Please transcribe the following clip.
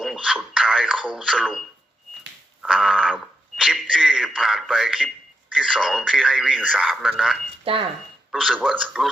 งสุดท้ายโค้งสรุป คลิปที่ผ่านไปคลิปที่สองที่ให้วิ่งสามนั่นนะ จ้า รู้สึกว่า